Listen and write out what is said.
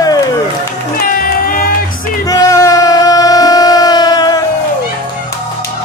Mexico!